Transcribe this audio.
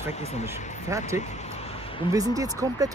Strecke ist noch nicht fertig. Und wir sind jetzt komplett